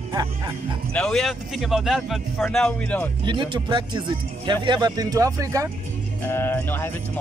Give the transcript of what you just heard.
Now we have to think about that, but for now we don't. You need to practice it. Have you ever been to Africa? No, I haven't to.